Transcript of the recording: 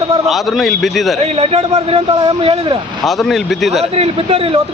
ಆದ್ರೂ ಇಲ್ಲಿ ಬಿದ್ದಿದ್ದಾರೆ. ಇಲ್ಲಿ ಅಡ್ಡಾಡಬಾರ್ದ್ರಿ ಅಂತ ಅಮ್ಮ ಹೇಳಿದ್ರೆ. ಆದ್ರೂ ಇಲ್ಲಿ ಬಿದ್ದಿದ್ದಾರೆ. ಆದ್ರೆ ಇಲ್ಲಿ ಬಿದ್ದಾರೆ ಇಲ್ಲಿ.